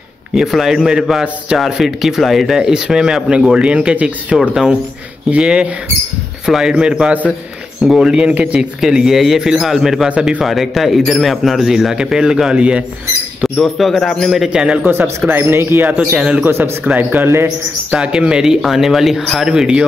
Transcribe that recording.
ये फ़्लाइट मेरे पास 4 फीट की फ़्लाइट है, इसमें मैं अपने गोल्डियन के चिक्स छोड़ता हूँ। ये फ़्लाइट मेरे पास गोल्डियन के चिक्स के लिए है। ये फ़िलहाल मेरे पास अभी फ़ारिग था, इधर मैं अपना रोजिला के पेड़ लगा लिया है। तो दोस्तों अगर आपने मेरे चैनल को सब्सक्राइब नहीं किया तो चैनल को सब्सक्राइब कर ले, ताकि मेरी आने वाली हर वीडियो।